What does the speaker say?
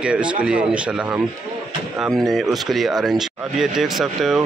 कि उसके लिए इंशाल्लाह हमने उसके लिए अरेंज। अब ये देख सकते हो।